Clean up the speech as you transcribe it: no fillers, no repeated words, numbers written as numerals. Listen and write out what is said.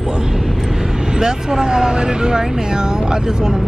That's what I'm on my way to do right now. I just want to